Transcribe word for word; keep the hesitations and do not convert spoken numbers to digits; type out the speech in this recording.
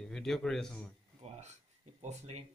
ভিডিঅ' কৰি আছোঁ মই। বাহ, এই পফ।